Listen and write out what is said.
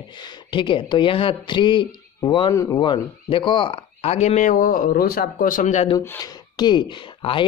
ठीक है। तो यहाँ 3 1 1, देखो आगे मैं वो रूल्स आपको समझा दूं कि हाई।